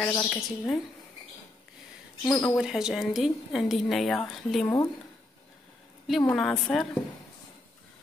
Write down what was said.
على بركة الله. المهم أول حاجة عندي هنايا ليمون عصير.